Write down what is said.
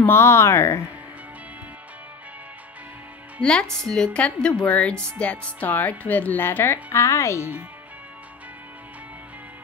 Mar. Let's look at the words that start with letter I.